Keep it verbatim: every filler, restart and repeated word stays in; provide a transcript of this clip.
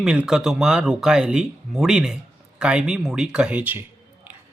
મિલકતોમાં રોકાયેલી મૂડીને કાયમી મૂડી કહે છે.